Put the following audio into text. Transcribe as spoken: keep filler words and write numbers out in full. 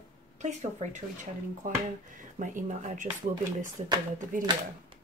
Please feel free to reach out and inquire. My email address will be listed below the video.